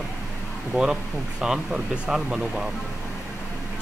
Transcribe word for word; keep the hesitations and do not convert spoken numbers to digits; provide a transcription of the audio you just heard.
गौरवपूर्ण, शांत और विशाल मनोभाव है।